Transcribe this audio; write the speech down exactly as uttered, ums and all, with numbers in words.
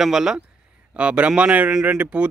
వల్ల బ్రహ్మాండమైనటువంటి పూత.